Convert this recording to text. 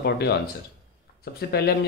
Support your answer. सबसे पहले हम।